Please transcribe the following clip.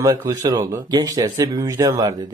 Kemal Kılıçdaroğlu, "Gençler, size bir müjdem var." dedi.